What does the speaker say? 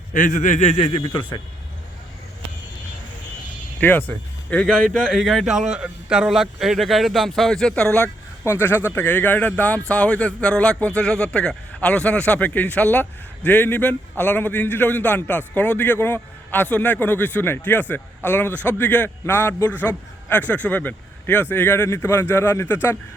এই যে ভিতর সাইড, ঠিক আছে। এই গাড়িটা 13 লাখ, এই গাড়িটার দাম চাওয়া হয়েছে 13,50,000 টাকা। এই গাড়িটার দাম চাওয়া হয়েছে 13,50,000 টাকা, আলোচনার সাপেক্ষে ইনশাল্লাহ। যেই নেবেন, আল্লাহর মতো ইঞ্জিনটাও কিন্তু আনটাচ, কোনো দিকে কোনো আসর নাই, কোনো কিছু নাই, ঠিক আছে। আল্লাহর মতো সব দিকে নাট বল্টু সব 100 100 পাবেন, ঠিক আছে। এই গাড়িটা নিতে পারেন যারা নিতে চান।